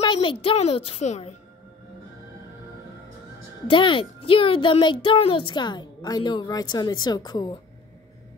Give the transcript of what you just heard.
My McDonald's form. Dad, you're the McDonald's guy. I know, right, son? It's so cool.